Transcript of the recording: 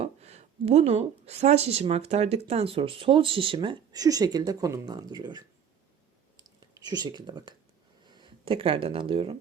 Bunu sağ şişime aktardıktan sonra sol şişime şu şekilde konumlandırıyorum. Şu şekilde bakın. Tekrardan alıyorum.